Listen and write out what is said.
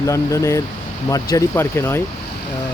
লন্ডনের মার্জারি পার্কে নয়।